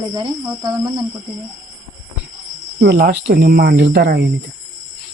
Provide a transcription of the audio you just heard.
ಇದ್ದಾರೆ, ಅವ್ರು ತಗೊಂಡ್ಬಂದು ನನ್ಗೆ ಕೊಟ್ಟಿದ್ದಾರೆ. ಇವಾಗ ಲಾಸ್ಟ್ ನಿಮ್ಮ ನಿರ್ಧಾರ ಏನಿದೆ?